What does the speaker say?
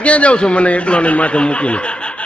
ક્યાં જાવ છો મને એકલો ને માથે મૂકીને?